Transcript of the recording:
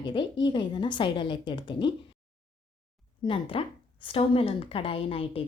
ಈಗ ಇದನ್ನು ಸೈಡಲ್ಲಿ ಎತ್ತಿಡ್ತೀನಿ. ನಂತರ ಸ್ಟವ್ ಮೇಲೆ ಒಂದು ಕಡಾಯಿನ ಇಟ್ಟಿದ್ದೀನಿ.